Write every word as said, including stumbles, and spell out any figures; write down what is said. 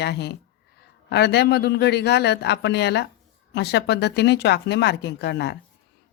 आहे. अर्ध्यामधून घडी घालत आपण याला अशा पद्धतीने चॉकने मार्किंग करणार.